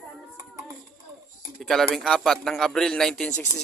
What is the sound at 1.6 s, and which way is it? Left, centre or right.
A man's voice, centre.